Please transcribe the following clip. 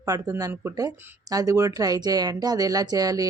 పడుతుంది అనుకుంటే అది కూడా ట్రై చేయండి. అది ఎలా చేయాలి?